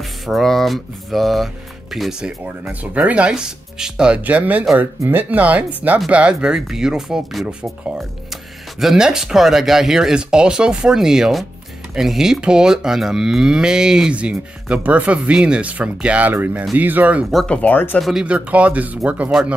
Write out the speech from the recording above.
From the PSA order, man. So very nice. Gem Mint or Mint 9s, not bad. Very beautiful, beautiful card. The next card I got here is also for Neil, and he pulled an amazing The Birth of Venus from Gallery, man. These are work of arts, I believe they're called. This is work of art.